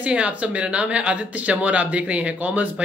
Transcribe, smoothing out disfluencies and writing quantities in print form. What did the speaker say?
कैसे हैं आप सब? मेरा नाम है आदित्य शर्मा और आप देख रहे हैं कॉमर्स।